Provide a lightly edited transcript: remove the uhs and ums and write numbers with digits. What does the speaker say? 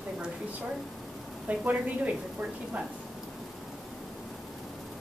The grocery store? Like, what are they doing for 14 months?